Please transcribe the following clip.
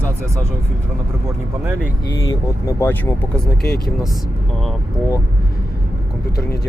Сажевого фільтру на приборній панелі, і от ми бачимо показники, які в нас по комп'ютерній.